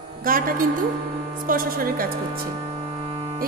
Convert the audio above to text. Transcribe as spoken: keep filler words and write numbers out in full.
গাটা কিন্তু স্পর্শ স্বরের কাজ করছে।